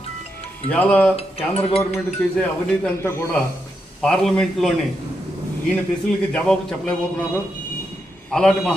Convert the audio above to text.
ఇవాళ కేంద్ర గవర్నమెంట్ చేసే అవినీతి అంతా కూడా పార్లమెంట్లోని ఈయన ప్రశ్నలకి జవాబు చెప్పలేకపోతున్నారు. అలాంటి.